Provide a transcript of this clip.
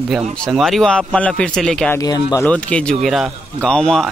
संगवारी हो, आप मन ला फिर से लेके आ गए हन बालोद के जुगेरा गांव में।